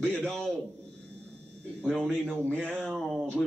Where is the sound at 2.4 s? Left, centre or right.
Left.